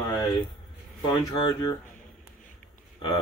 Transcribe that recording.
My phone charger.